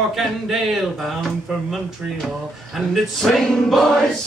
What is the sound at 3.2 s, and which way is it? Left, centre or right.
Choir, centre.